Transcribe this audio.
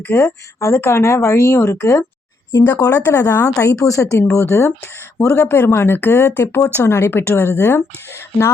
அதுக்கான வழியும் இருக்குது. இந்த குளத்துல தான் தைப்பூசத்தின் போது முருகப்பெருமானுக்கு தெப்போற்சவம் நடைபெற்று வருது.